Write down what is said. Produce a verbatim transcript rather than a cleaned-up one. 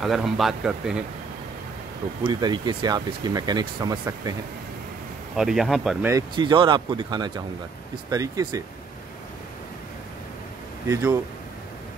अगर हम बात करते हैं तो पूरी तरीके से आप इसकी मैकेनिक्स समझ सकते हैं। और यहाँ पर मैं एक चीज़ और आपको दिखाना चाहूँगा, किस तरीके से ये जो।